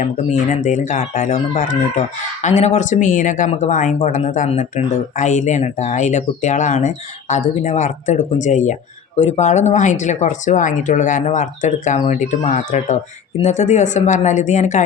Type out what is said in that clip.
നമുക്ക് മീൻ എന്തെങ്കിലും കാട്ടാലോ എന്നും പറഞ്ഞു കേട്ടോ. അങ്ങനെ കുറച്ച് മീനൊക്കെ നമുക്ക് വാങ്ങിക്കൊണ്ടുവന്ന് തന്നിട്ടുണ്ട്. അയിലയാണ് കേട്ടോ, അയില കുട്ടികളാണ്. അത് പിന്നെ വറുത്തെടുക്കും ചെയ്യുക. ഒരുപാടൊന്നും വാങ്ങിയിട്ടില്ല, കുറച്ച് വാങ്ങിയിട്ടുള്ളൂ. കാരണം വറുത്തെടുക്കാൻ വേണ്ടിയിട്ട് മാത്രം കേട്ടോ. ഇന്നത്തെ ദിവസം പറഞ്ഞാൽ ഇത് ഞാൻ.